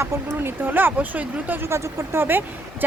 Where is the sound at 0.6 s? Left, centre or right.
Right.